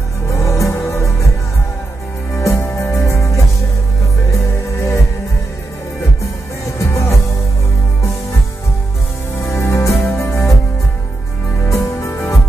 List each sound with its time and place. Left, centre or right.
0.3 s music: left
2.3 s music: left
6.8 s music: left
9.4 s music: left
11.6 s music: left